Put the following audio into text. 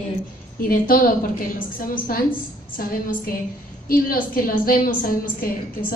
Y de todo, porque los que somos fans sabemos que, y los que los vemos sabemos que